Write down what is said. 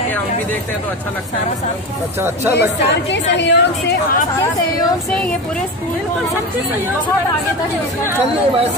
हम भी देखते हैं तो अच्छा लगता है। अच्छा लगता है। सर के सहयोग से, आपके सहयोग से ये पूरे स्कूल को बहुत आगे तक। चलिए।